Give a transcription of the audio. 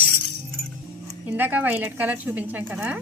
ఇందాక violet colour చూపించాం కదా.